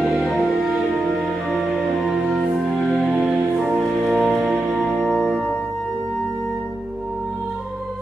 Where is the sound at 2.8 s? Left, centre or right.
Centre.